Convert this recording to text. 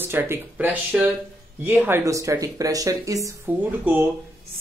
Static pressure, ये hydrostatic pressure इस food को।